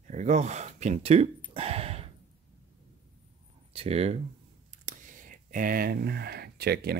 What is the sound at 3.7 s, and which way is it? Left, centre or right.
Speech, right.